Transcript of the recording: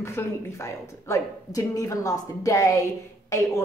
Completely failed. Like, didn't even last a day, ate all